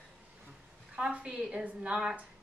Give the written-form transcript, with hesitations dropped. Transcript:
Coffee is not